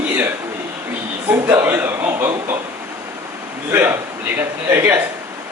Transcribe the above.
Je. Wih, sedap gila. Oh, baru buka. Boleh kan? Eh guys.